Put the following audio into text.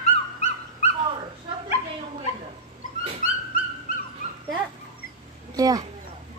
Carter, shut the damn window. That? Yeah.